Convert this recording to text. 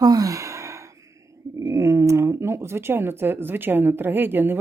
Ой. Ну, звичайно, це звичайно трагедія.